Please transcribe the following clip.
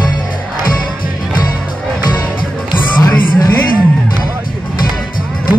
හරි මේ.